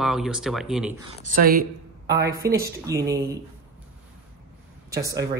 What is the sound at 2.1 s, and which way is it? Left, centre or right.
Speech, centre.